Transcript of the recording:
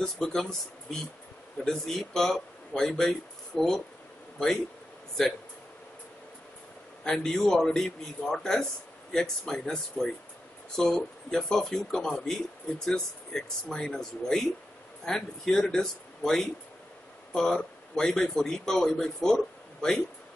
This becomes v, that is e power y by 4 by z, and u already we got as x minus y. So f of u comma v, which is x minus y, and here it is y power y by 4, e power y by 4 by